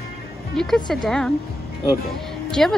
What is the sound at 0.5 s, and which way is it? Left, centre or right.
Speech, centre.